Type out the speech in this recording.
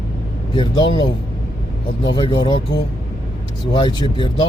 Pierdolnął od nowego roku. Słuchajcie, pierdolnął.